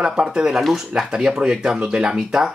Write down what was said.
La parte de la luz la estaría proyectando de la mitad.